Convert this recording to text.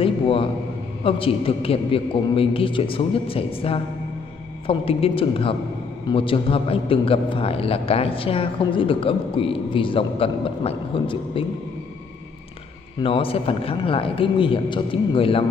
Giấy bùa, ông chỉ thực hiện việc của mình khi chuyện xấu nhất xảy ra. Phong tính đến trường hợp, một trường hợp anh từng gặp phải là cái cha không giữ được âm quỷ vì dòng cần bất mạnh hơn dự tính. Nó sẽ phản kháng lại, gây nguy hiểm cho chính người làm.